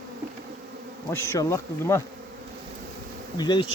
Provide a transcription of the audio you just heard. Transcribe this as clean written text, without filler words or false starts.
Maşallah kızıma. Güzel.